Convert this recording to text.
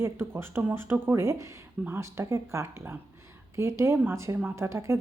একটু কষ্ট মষ্ট করে মাছটাকে কাটলাম, কেটে মাছের মাথাটাকে।